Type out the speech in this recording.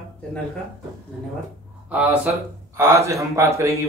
Channel का धन्यवाद। Sir, आज हम बात करेंगे।